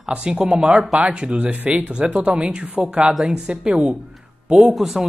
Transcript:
Assim como a maior parte dos efeitos é totalmente focada em CPU. Poucos são